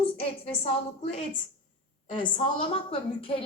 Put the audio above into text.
Et ve sağlıklı et sağlamakla mükellef.